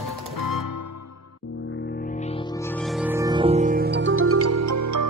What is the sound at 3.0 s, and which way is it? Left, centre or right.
Music, centre.